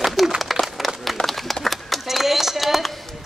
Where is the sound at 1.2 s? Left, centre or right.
Centre.